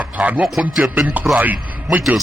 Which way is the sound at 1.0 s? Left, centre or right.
Right.